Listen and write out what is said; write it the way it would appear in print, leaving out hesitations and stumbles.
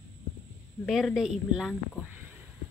Verde y blanco.